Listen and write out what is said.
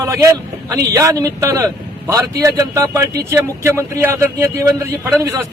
लागेल. आणि या निमित्तानं भारतीय जनता पार्टीचे मुख्यमंत्री आदरणीय देवेंद्रजी फडणवीस.